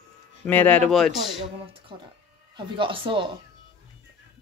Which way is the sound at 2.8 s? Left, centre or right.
Right.